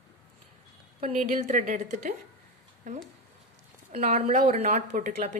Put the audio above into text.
இப்போ needle thread எடுத்துகிட்டு நம்ம நார்மலாக ஒரு நாட் போட்டுக்கலாம்.